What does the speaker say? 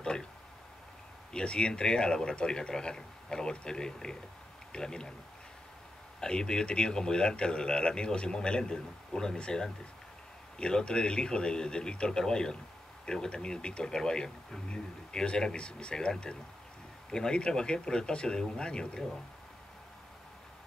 Laboratorio. Y así entré al laboratorio a trabajar, al laboratorio de la mina, ¿no? Ahí yo tenía como ayudante al amigo Simón Meléndez, ¿no? Uno de mis ayudantes. Y el otro era el hijo del Víctor Carballo, ¿no? Creo que también es Víctor Carballo, ¿no? También. Ellos eran mis ayudantes, ¿no? Bueno, ahí trabajé por el espacio de un año, creo.